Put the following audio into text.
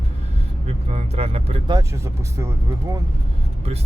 Вимкнули нейтральну передачу, запустили двигун.